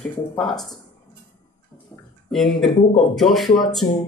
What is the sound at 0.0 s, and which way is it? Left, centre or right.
Speech, centre.